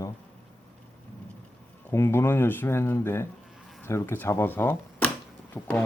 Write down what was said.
공부는 열심히 했는데, 자, 이렇게 잡아서 뚜껑.